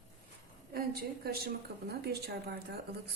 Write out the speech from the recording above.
Önce karıştırma kabına bir çay bardağı ılık